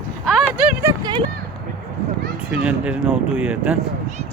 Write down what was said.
Aa, dur bir dakika. Tünellerin olduğu yerden.